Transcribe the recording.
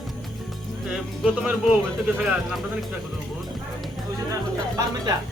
গৌতমের বউ, এতে গেছে, নামটা জানি কি গৌতমের বউ? পারমিতা।